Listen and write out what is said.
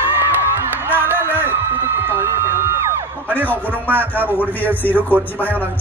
ไม่น่าเล่นเลย วันนี้ขอบคุณมากๆครับขอบคุณพี่ FC ทุกคนที่มาให้กำลัง